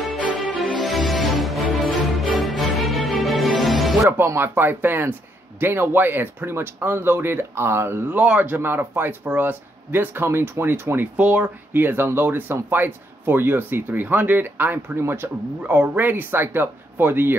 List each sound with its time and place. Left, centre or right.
0.6 s music: centre
4.0 s speech: right
8.2 s speech: centre
11.2 s speech: centre
11.7 s speech: right
15.6 s speech: centre